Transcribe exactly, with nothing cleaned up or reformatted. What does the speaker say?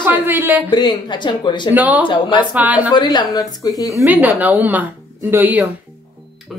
Kwanza ile Bring, acha nikuonyeshe. No, Nitauma. Hapana. For real, I'm not squeaky. Mi ndo nauma, ndo hiyo.